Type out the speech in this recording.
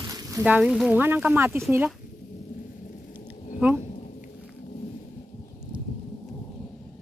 Ang daming bunga ng kamatis nila. Oh.